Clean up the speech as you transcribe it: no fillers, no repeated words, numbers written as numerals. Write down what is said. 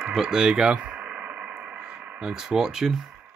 But there you go. Thanks for watching.